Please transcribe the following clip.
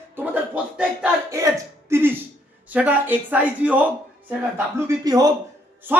তোমাদের প্রত্যেকটার এজ 30, সেটা এক্সআইজি হোক, সেটা ডাব্লিউবিপি হোক, সব।